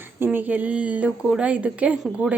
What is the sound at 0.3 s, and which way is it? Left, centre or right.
Speech, right.